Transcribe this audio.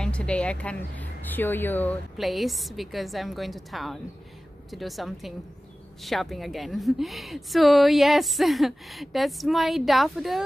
Today I can show you place because I'm going to town to do something shopping again. So yes, that's my daffodil.